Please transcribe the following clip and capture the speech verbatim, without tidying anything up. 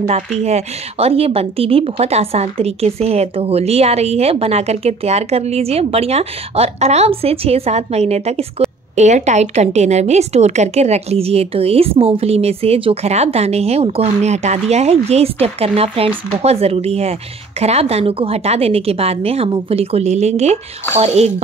आती है और ये बनती भी बहुत आसान तरीके से है। तो होली आ रही है, बना करके तैयार कर लीजिए बढ़िया, और आराम से छः सात महीने तक इसको air tight container में स्टोर करके रख लीजिए। तो इस मूंगफली में से जो ख़राब दाने हैं उनको हमने हटा दिया है। ये स्टेप करना फ्रेंड्स बहुत ज़रूरी है। ख़राब दानों को हटा देने के बाद में हम मूंगफली को ले लेंगे और एक।